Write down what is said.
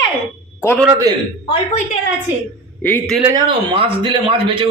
কতটা তেল? অল্পই তেল আছে। এই তেলে জানো মাছ দিলে মাছ বেঁচে।